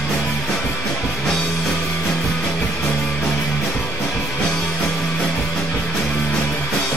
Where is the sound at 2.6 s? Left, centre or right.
Centre.